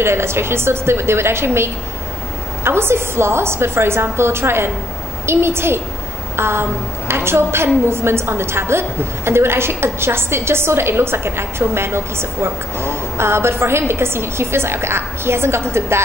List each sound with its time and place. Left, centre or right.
0.0 s a woman's voice: right